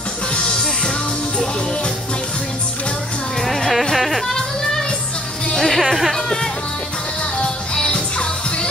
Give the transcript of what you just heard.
Someday my prince will come. Someday I'll find my love and help.